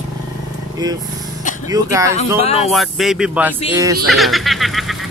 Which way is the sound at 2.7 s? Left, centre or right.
Centre.